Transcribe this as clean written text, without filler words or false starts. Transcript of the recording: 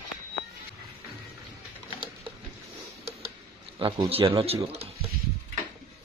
Lagu ujian logik kok.